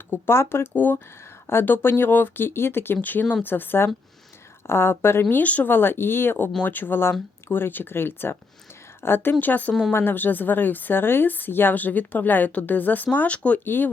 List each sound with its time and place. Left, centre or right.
0.1 s speech: left
5.3 s a woman's voice: left
13.7 s speech: left